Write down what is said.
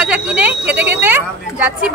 কিনে খেতে খেতে যাচ্ছি।